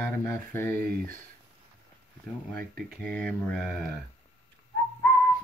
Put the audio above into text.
Out of my face. I don't like the camera.